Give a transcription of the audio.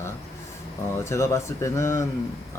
제가 봤을 때는